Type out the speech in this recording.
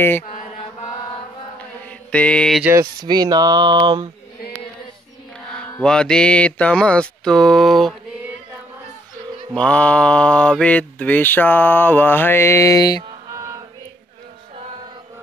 తేజస్వినాం వదేతమస్తు మా విద్విషావహై.